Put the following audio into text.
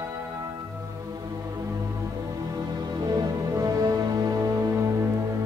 (no speech)